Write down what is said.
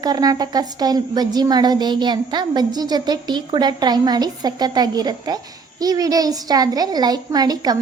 Karnataka style ಬಜ್ಜಿ ಮಾಡೋದು ಹೇಗೆ ಅಂತ. ಬಜ್ಜಿ ಜೊತೆ ಟೀ ಕೂಡ ಟ್ರೈ ಮಾಡಿ, ಸಖತ್ತಾಗಿರುತ್ತೆ. ಈ ವಿಡಿಯೋ ಇಷ್ಟ ಆದರೆ ಲೈಕ್ ಮಾಡಿ, ಕಮೆಂಟ್.